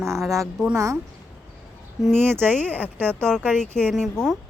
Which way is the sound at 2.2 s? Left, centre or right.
Right.